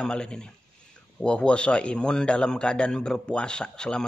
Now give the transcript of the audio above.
Ini. Wa huwa shaimun, dalam keadaan berpuasa selama.